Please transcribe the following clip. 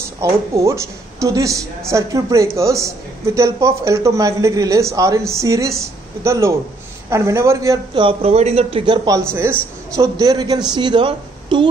Outputs to these circuit breakers with help of electromagnetic relays are in series with the load, and whenever we are providing the trigger pulses, so there we can see the two